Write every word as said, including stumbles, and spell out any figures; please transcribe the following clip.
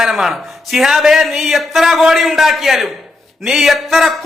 മാണ്. ശിഹാബേ, നീ എത്ര കോടി ഉണ്ടാക്കിയാലും, നീ എത്ര